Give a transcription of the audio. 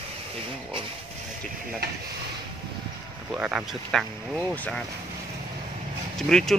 ឃើញបងប្អូនជីកផ្លិតពួកដើមឈើតាំងអូស្អាតជំរាបជូន។